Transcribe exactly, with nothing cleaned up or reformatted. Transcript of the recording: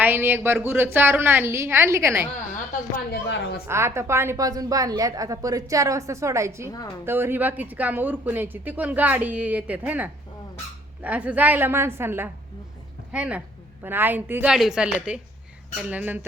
आईने एक बार गुरं चारून आणली आणली का नाही? हा, आताच बांधल्या बारा वाजता. आता पाणी पाजून बांधल्यात, आता परत चार वाजता सोडायची. हा. तवर ही बाकीची कामं उरकून यायची. ती कोण गाडी येतात है ना, हा. असं जायला माणसांना है ना. पण आईन ती गाडी चालल्या ते त्यांना नंतर.